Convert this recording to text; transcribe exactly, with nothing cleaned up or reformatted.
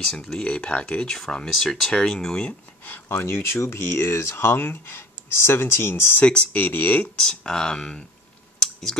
Recently, a package from Mister Terry Nguyen on YouTube. He is Hung seventeen six eighty-eight. Um, he's